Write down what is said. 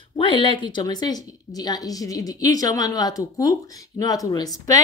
Why he like Ijeoma? He say Ijeoma know how to cook, he know how to respect.